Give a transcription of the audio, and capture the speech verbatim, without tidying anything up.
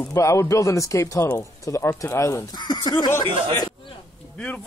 But I would build an escape tunnel to the Arctic island. Beautiful.